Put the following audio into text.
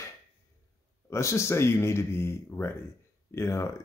Let's just say you need to be ready. You know,